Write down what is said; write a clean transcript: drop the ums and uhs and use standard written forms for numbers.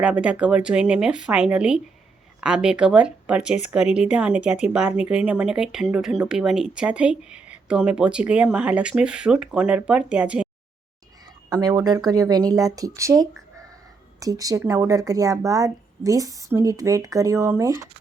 બધા કવર જોઈને મેં ફાઇનલી આ બે કવર પરચેસ કરી લીધા અને ત્યાંથી બહાર નીકળીને મને કંઈ ઠંડુ ઠંડુ પીવાની ઈચ્છા થઈ, તો અમે પહોંચી ગયા મહાલક્ષ્મી ફ્રૂટ કોર્નર પર. ત્યાં જઈ અમે ઓર્ડર કર્યો vanilla thick shake. Thick શેકના order કર્યા બાદ 20 મિનિટ વેટ કર્યો અમે.